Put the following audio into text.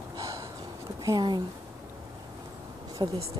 Preparing for this day.